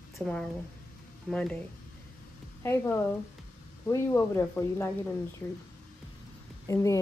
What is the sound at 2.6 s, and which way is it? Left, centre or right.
Speech, centre.